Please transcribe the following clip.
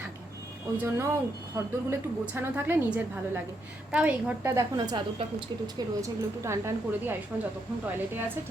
থাকে। ওই জন্য ঘরদোরগুলো একটু গোছানো থাকলে নিজের ভালো লাগে। তাও এই ঘরটা দেখো না, চাদরটা কুচকে টুচকে রয়েছে, এগুলো একটু টান টান করে দিই। আয়ুষ্মান যতক্ষণ টয়লেটে আছে।